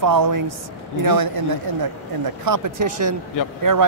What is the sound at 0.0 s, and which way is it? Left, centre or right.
Speech, right.